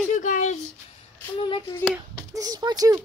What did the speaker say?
You guys on the next video. This is part 2.